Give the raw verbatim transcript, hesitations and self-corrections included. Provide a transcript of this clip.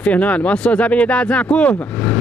Fernando, mostra suas habilidades na curva.